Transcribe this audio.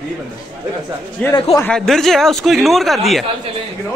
ये देखो हैदर जो है उसको इग्नोर कर दिया।